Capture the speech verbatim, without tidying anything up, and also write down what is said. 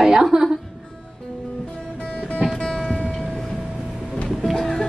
거예요.